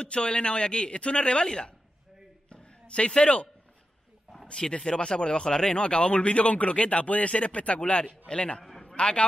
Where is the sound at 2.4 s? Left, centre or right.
Left.